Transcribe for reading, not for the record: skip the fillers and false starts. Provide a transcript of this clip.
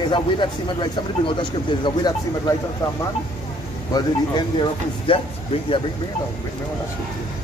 There's a way that seemeth right. Somebody bring out that scripture. There's a way that seemeth right unto a man, but at the end thereof is death. Bring it out. Bring out that scripture.